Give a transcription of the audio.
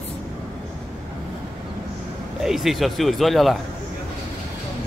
É isso aí, senhoras e senhores, olha lá.